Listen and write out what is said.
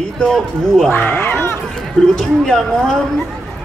리더 우아, 그리고 청량함.